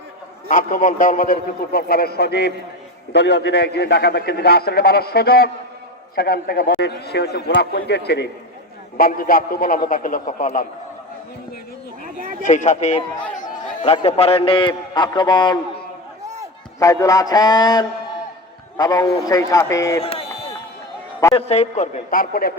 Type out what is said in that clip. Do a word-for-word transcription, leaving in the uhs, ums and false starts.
আক্রমণ দেওয়ালবাজার ফুটবল ক্লাবের সজীব, দলীয় অধিনায়ক, যিনি ঢাকা দক্ষিণ থেকে আসেন, ভালো সুযোগ, সেখান থেকে বলে সে হচ্ছে গোলাপগঞ্জের ছেলে। বাম দিকে আক্রমণ আমরা তাকে লক্ষ্য করলাম, সেই সাথে রাখতে পারেননি। আক্রমণ সাইদুল আছেন এবং সেই সাথে সেভ করবেন, তারপরে।